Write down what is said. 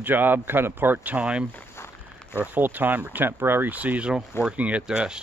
Job kind of part-time or full-time or temporary seasonal, working at the